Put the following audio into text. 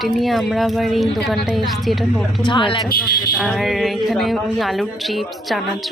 নিয়ে আমরা আবার এই দোকানটা এসেছি, এটা নতুন হয়েছে। আর এখানে ওই আলুর চিপস, চানাচুর।